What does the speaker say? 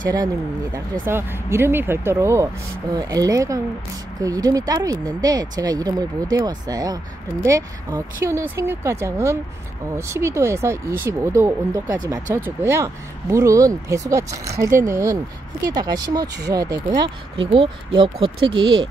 제라늄입니다. 그래서 이름이 별도로 엘레강 그 이름이 따로 있는데 제가 이름을 못 외웠어요. 그런데 키우는 생육과정은 12도에서 25도 온도까지 맞춰주고요. 물은 배수가 잘 되는 흙에다가 심어 주셔야 되고요. 그리고 여 고특이.